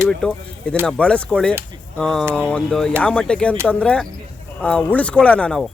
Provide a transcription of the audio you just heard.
ದಯವಿಟ್ಟು ಇದನ್ನು ಬಳಸ್ಕೊಳ್ಳಿ. ಒಂದು ಯಾವ ಮಟ್ಟಕ್ಕೆ ಅಂತಂದರೆ ಉಳಿಸ್ಕೊಳ್ಳೋಣ ನಾವು.